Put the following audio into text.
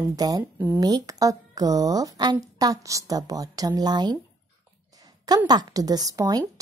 And then make a curve and touch the bottom line. Come back to this point.